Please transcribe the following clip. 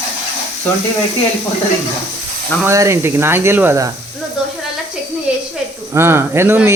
సొంటి పెట్టి వెళ్ళిపోతుంది ఇంకా అమ్మగారి ఇంటికి. నాకు తెలియదా? నువ్వు దోశలలో చట్నీ చేసి పెట్టు. ఎందుకు మీ?